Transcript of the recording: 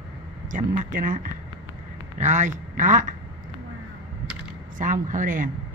Chấm mắt cho nó. Rồi, đó. Xong, hơ đèn.